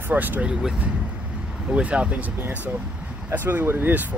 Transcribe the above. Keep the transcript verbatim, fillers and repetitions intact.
Frustrated with, with how things are being. So that's really what it is for.